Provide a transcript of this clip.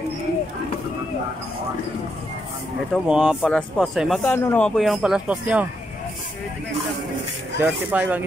Ito mga palaspas eh. Magkano naman po yung palaspas nyo? 35 ang